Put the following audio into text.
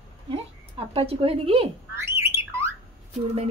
ඈ අප්පච්චි කොහෙද ගියේ? චූලි.